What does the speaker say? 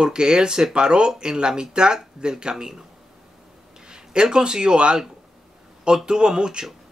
Porque él se paró en la mitad del camino. Él consiguió algo, obtuvo mucho.